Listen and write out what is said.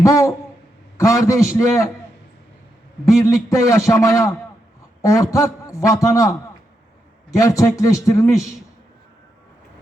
Bu kardeşliğe, birlikte yaşamaya, ortak vatana gerçekleştirilmiş.